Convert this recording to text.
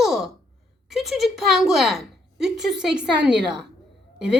Bu. Küçücük penguen. 380 lira. Evet.